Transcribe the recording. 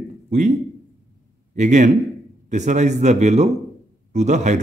We again pressurize the bellow to the